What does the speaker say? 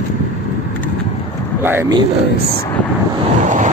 Lá é Minas.